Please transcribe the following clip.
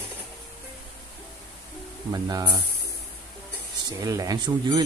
Mình sẽ lãng xuống dưới.